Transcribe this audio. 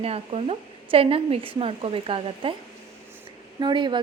ಹಾಕ್ಕೊಂಡು ಚೆನ್ನಾಗಿ ಮಿಕ್ಸ್ ಮಾಡ್ಕೋಬೇಕಾಗತ್ತೆ. ನೋಡಿ, ಇವಾಗ.